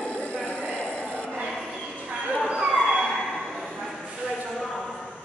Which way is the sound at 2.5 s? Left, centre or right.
Centre.